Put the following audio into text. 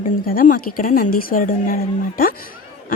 ఉంటుంది కదా, మాకు ఇక్కడ నందీశ్వరుడు ఉన్నాడనమాట.